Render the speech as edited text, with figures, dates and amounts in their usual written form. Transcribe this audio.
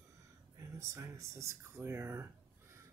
And the sinus is clear.